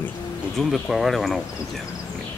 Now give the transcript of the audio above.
Ujumbe kwa wale wanaokuja.